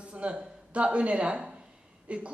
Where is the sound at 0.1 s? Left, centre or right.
Right.